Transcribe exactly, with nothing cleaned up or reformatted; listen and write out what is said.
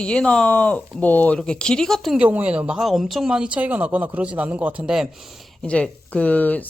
얘나 뭐 이렇게 길이 같은 경우에는 막 엄청 많이 차이가 나거나 그러진 않는 것 같은데, 이제 그.